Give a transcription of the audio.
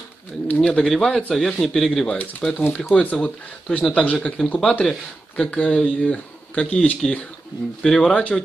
не догреваются, а верхние перегреваются. Поэтому приходится вот точно так же, как в инкубаторе, как яички их переворачивать.